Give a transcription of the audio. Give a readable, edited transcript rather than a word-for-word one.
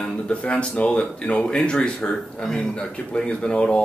And the defense know that, you know, injuries hurt. I mean, Kipling has been out all.